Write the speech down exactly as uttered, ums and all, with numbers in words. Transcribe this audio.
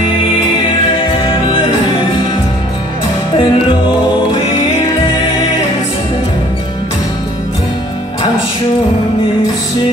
Blue and loneliness. I'm sure missing.